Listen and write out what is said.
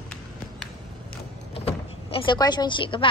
Em sẽ quay cho anh chị các bạn.